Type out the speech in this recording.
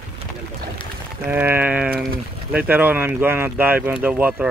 And later on, I'm gonna dive in the water.